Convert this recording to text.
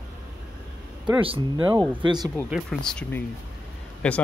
There's no visible difference to me as